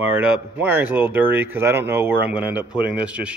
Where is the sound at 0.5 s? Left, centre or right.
Centre.